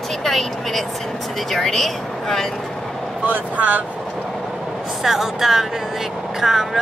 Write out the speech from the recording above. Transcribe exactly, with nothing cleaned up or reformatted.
Nine minutes into the journey and both have settled down in the camera.